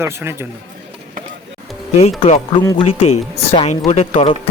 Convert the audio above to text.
দর্শনের জন্য। এই ক্লকরুমগুলিতে শ্রাইন বোর্ডের তরফ।